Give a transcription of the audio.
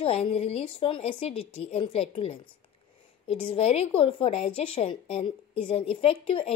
Ajwain relieves from acidity and flatulence. It is very good for digestion and is an effective